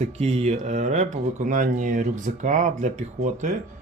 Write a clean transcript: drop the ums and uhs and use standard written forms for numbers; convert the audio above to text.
Такий РЕБ у виконанні рюкзака для піхоти.